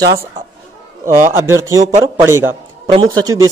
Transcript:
अभ्यर्थियों पर पड़ेगा। प्रमुख सचिव।